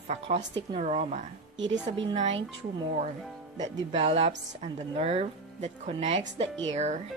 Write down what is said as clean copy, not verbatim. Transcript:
Acoustic neuroma. It is a benign tumor that develops on the nerve that connects the ear